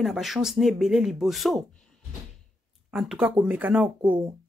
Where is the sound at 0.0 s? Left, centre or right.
Centre.